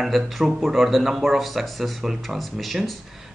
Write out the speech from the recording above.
the throughput or the number of successful transmissions.